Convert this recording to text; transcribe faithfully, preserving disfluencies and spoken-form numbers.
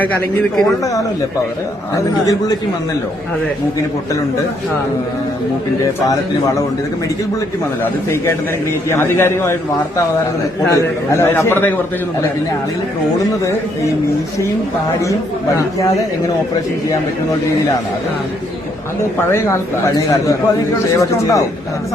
കലങ്ങി നിൽക്കുന്നത്. ട്രോളിന്റെ കാലമല്ലേ അപ്പൊ അവര് മെഡിക്കൽ ബുള്ളറ്റിൻ വന്നല്ലോ. അതെ. മൂക്കിന് പൊട്ടലുണ്ട്, ആ, മൂക്കിന്റെ പാലത്തിന് വളവുണ്ട്, ഇതൊക്കെ മെഡിക്കൽ ബുള്ളറ്റിൻ വന്നല്ലോ. അത് ഫേക്ക് ആയിട്ട് തന്നെ ക്രിയേറ്റ് ചെയ്യാൻ പറ്റും. ആധികാരികമായിട്ട് വാർത്താ അവതാരണം റിപ്പോർട്ട് ചെയ്തിട്ടില്ല. അല്ല, അതിനപ്പുറത്തേക്ക് പ്രത്യേകിച്ചൊന്നും അല്ല, പിന്നെ ആളുകൾ ട്രോളുന്നത് ഈ മീശയും താടിയും വടിക്കാതെ എങ്ങനെ ഓപ്പറേഷൻ ചെയ്യാൻ പറ്റുന്ന രീതിയിലാണ്. അത് അത് പഴയ കാലത്ത്. പഴയ കാലത്ത്. ഇപ്പൊ അതിനൊക്കെയുള്ള system ഉണ്ടാവും.